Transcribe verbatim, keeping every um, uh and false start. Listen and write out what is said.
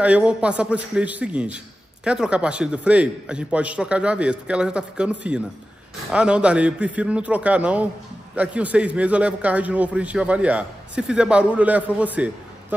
Aí eu vou passar para esse cliente o seguinte: quer trocar a pastilha do freio? A gente pode trocar de uma vez, porque ela já está ficando fina. Ah não, Darley, eu prefiro não trocar não. Daqui uns seis meses eu levo o carro de novo para a gente avaliar. Se fizer barulho, eu levo para você. Então,